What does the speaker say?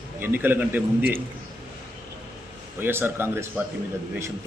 ఎన్నికల కంటే ముందే వైఎస్ఆర్ కాంగ్రెస్ పార్టీ మీద ద్వేషంతో.